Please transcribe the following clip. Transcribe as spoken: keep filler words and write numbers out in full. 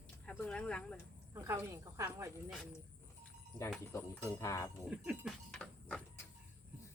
หาเบิ่งหลังๆบัด ทางเขาเห็นเขาค้างไว้อยู่ในอันนี้ ย่างขี้ตมอยู่เครื่องคาผม